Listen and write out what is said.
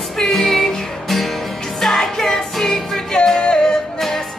Speak, 'cause I can't see forgiveness.